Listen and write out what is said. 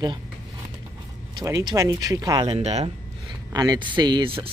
2023 calendar, and it says